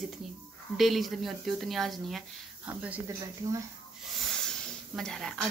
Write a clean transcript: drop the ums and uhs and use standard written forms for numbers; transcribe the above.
जितनी डेली जितनी होती है उतनी आज नहीं है। हाँ बस इधर बैठी हूँ मैं, मज़ा आ रहा है।